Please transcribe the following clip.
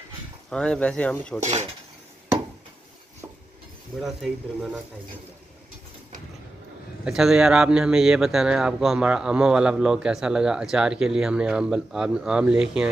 हाँ, वैसे आम छोटे हैं। बड़ा सही दरमियाना साइज है। अच्छा तो यार आपने हमें ये बताना है आपको हमारा आमों वाला व्लॉग कैसा लगा। अचार के लिए हमने आम लेके आए।